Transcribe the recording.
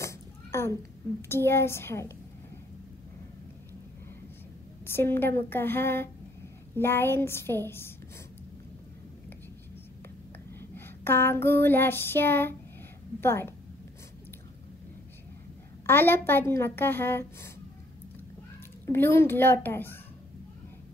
Deer's head. Simdamukah, lion's face. Kangulasya, bud. Alapadmakah, bloomed lotus.